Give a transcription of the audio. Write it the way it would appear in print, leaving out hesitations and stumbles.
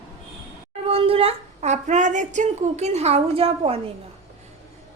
বন্ধুরা, আপনারা দেখছেন cooking house of Anima.